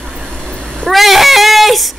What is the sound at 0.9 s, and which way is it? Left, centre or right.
A woman's voice, centre.